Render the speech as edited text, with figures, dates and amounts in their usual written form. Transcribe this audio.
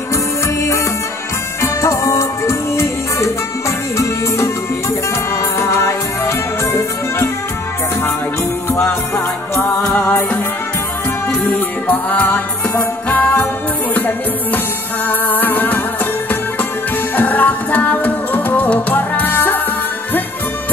โทษที่ ไม่มี จะขาย จะขายวัวขายควาย พี่ก็อายคนเขา จะนินทา รักเจ้า ก็รัก